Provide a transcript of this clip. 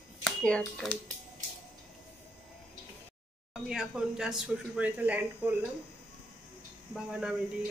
Airtight. আমি এখন just শ্বশুর বাড়িতে ল্যান্ড করলাম, বাবা নামিয়ে দিয়ে।